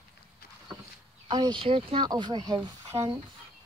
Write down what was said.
Are you sure it's not over his fence?